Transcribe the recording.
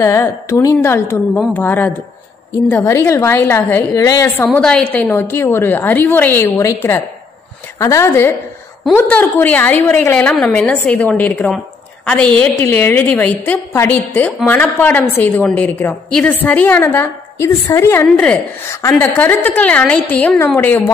துணிந்தால் துன்பம் வாராது. இந்த வரிகள் வாயிலாக இளைய சமுதாயத்தை நோக்கி ஒரு அறிவுரையை உரைக்கிறார். அதாவது மூத்தோர் கூறிய அறிவுரைகளை எல்லாம் நம்ம என்ன செய்து கொண்டிருக்கிறோம்? அதை ஏட்டில் எழுதி வைத்து படித்து மனப்பாடம் செய்து கொண்டிருக்கிறோம். இது சரியானதா? இது சரி அன்று. அந்த கருத்துக்கள் அனைத்தையும் நம்முடைய